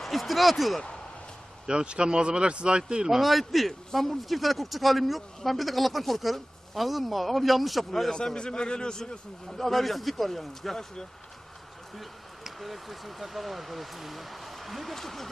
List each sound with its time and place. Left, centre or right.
0.0 s a man's voice: centre
1.6 s speech: right
3.1 s a man's voice: centre
8.1 s a man's voice: left
9.5 s a man's voice: centre
12.5 s a man's voice: centre